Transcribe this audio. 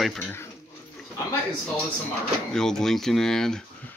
Wiper. I might install this in my room. The old Lincoln ad.